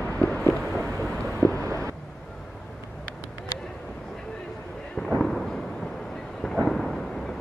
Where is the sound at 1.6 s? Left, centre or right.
Right.